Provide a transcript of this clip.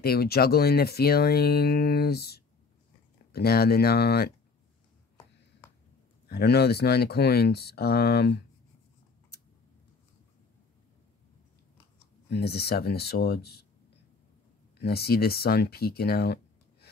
They were juggling their feelings, but now they're not. I don't know, this Nine of Coins. And there's a Seven of Swords. And I see this sun peeking out.